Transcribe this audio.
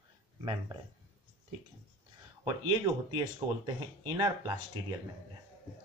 Membrane, ठीक है। और ये जो होती है इसको बोलते हैं inner plastidial membrane.